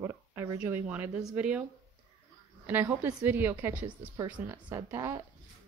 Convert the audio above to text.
What I originally wanted this video. And I hope this video catches this person that said that.